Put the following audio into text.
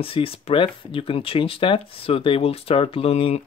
See spread, you can change that so they will start leaning.